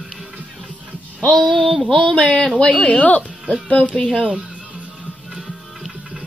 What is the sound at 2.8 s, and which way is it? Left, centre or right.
Speech, left.